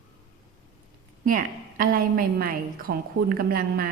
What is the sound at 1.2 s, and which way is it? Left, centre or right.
A woman's voice, right.